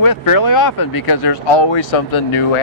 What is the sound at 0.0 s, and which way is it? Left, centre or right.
Speech, left.